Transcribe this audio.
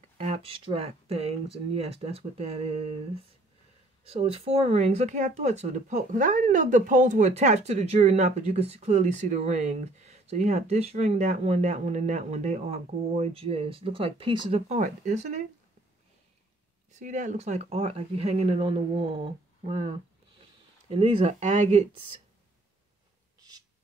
Abstract things, and yes, that's what that is. So it's 4 rings. Okay, I thought so. The pole, because I didn't know if the poles were attached to the jewelry or not, but you can clearly see the rings. So you have this ring, that one, that one, and that one. They are gorgeous. Looks like pieces of art, isn't it? See that? Looks like art, like you're hanging it on the wall. Wow. And these are agates.